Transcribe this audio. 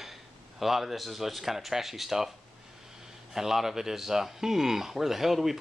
A lot of this is just kind of trashy stuff. And a lot of it is, where the hell do we